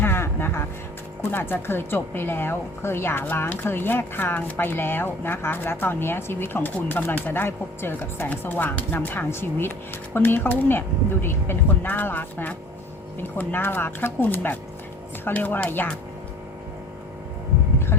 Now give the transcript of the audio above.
5นะคะ คุณอาจจะเคยจบไปแล้ว เคยหย่าร้าง เคยแยกทางไปแล้วนะคะ และตอนนี้ชีวิตของคุณกำลังจะได้พบเจอกับแสงสว่างนำทางชีวิต คนนี้เขาเนี่ยดูดิ เป็นคนน่ารักนะ เป็นคนน่ารัก ถ้าคุณแบบ เขาเรียกว่าอะไรอยาก เขา